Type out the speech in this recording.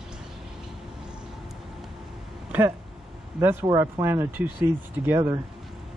That's where I planted two seeds together.